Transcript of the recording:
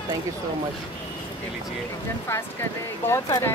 Thank you so much. ये लीजिए। एक जन फास्ट कर रहे हैं, एक जन बहुत सारे।